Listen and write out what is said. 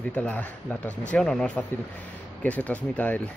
La transmisión, o no es fácil que se transmita el,